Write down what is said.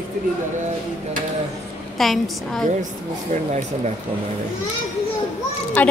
Times out. Girls was very nice on that one. I think.